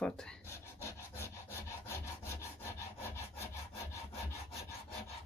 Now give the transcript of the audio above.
Poty.